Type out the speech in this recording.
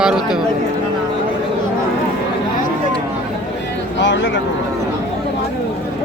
পার হতে হবে।